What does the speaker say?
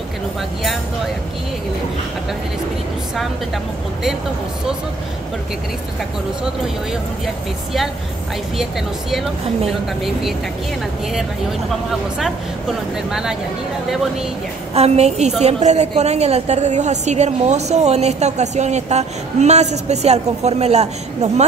Que nos va guiando aquí a través del Espíritu Santo. Estamos contentos, gozosos, porque Cristo está con nosotros y hoy es un día especial. Hay fiesta en los cielos, Amén. Pero también fiesta aquí en la tierra. Y hoy nos vamos a gozar con nuestra hermana Yanira de Bonilla. Amén. Y siempre decoran el altar de Dios así de hermoso. En esta ocasión está más especial conforme los más